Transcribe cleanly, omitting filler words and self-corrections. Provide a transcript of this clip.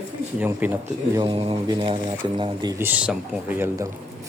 Yung binayaran natin na dilis, 10 riyal daw.